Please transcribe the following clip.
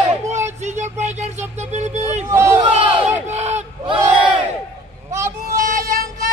Mabuhay Senior Bikers of the Philippines! Mabuhay! Mabuhay ang